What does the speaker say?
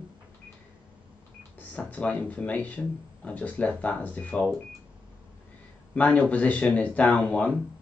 Satellite information, I just left that as default. Manual position is down one.